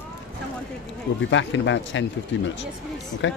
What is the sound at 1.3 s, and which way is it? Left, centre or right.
Speech, left.